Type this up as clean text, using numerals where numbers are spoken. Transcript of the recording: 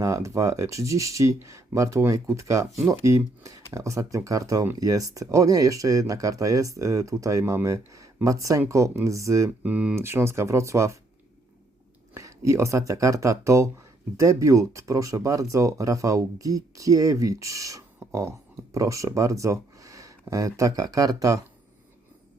Na 2,30 Bartłomiej Kutka. No i ostatnią kartą jest, o nie, jeszcze jedna karta jest. Tutaj mamy Macenko z Śląska Wrocław. I ostatnia karta to debiut. Proszę bardzo, Rafał Gikiewicz. O, proszę bardzo, taka karta.